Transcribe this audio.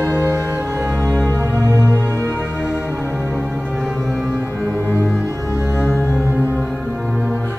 (no speech)